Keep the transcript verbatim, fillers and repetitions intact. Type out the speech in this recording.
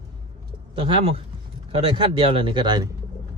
ต้องหาหมองเขาได้ขั้นเดียวเลยนี่ก็ได้นี่.